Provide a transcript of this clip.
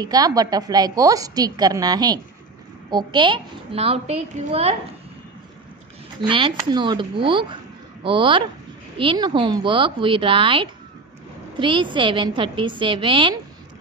का butterfly को stick करना है। Okay, now take your maths notebook और in homework we write 3 7 37।